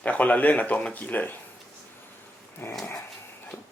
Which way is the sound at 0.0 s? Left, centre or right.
Left.